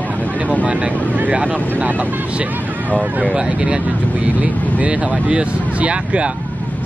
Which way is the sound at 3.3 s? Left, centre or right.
Right.